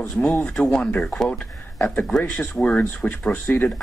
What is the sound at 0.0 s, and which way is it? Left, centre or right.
Speech, left.